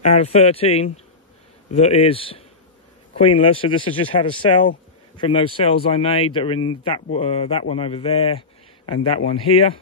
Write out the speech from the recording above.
Out of 13 that is queenless. So this has just had a cell from those cells I made that are in that one over there and that one here.